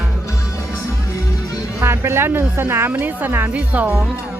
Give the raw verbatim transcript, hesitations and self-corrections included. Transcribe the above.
ผ่านไปแล้วหนึ่งสนามอันนี้สนามที่สอง